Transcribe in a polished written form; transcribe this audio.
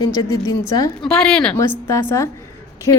त्यांच्या दिदींचा भारी आहे ना. मस्त असा खेळ.